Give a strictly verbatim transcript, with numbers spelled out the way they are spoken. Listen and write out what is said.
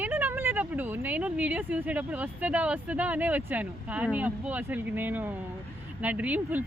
నేను నమ్మలేదు అప్పుడు. నేను వీడియోస్ చూసేటప్పుడు వస్తుందా వస్తుందా అనే వచ్చాను. కానీ అబ్బో, అసలుకి నేను నా డ్రీమ్ ఫుల్.